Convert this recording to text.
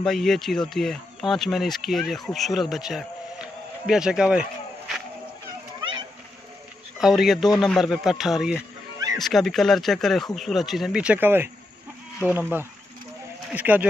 भाई ये चीज़ होती है। 5 महीने इसकी एज है, खूबसूरत बच्चा है, भी अच्छा का भाई। और ये 2 नंबर पे पट्ठा आ रही है, इसका भी कलर चेक करें, खूबसूरत चीज़ है, भी चेक भाई 2 नंबर। इसका जो।